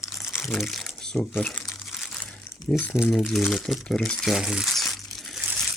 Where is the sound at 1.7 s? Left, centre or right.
Centre.